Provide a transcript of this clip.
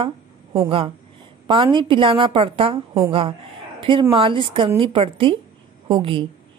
होगा, पानी पिलाना पड़ता होगा, फिर मालिश करनी पड़ती होगी।